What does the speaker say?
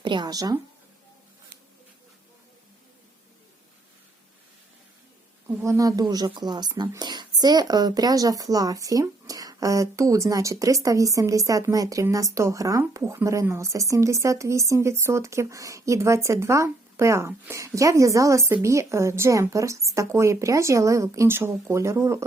Пряжа. Вона дуже класна. Це пряжа Fluffy. Тут, значить, 380 метрів на 100 грам, пух мериноса 78% і 22 ПА. Я в'язала собі джемпер з такої пряжі, але іншого кольору.